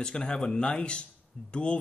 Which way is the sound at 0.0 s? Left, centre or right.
Left.